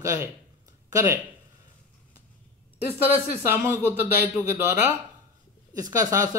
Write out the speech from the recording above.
करे। इस तरह से सामूहिक उत्तरदायित्व के द्वारा इसका शासन।